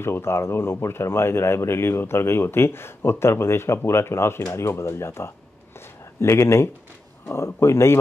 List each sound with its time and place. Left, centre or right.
0.0 s speech: left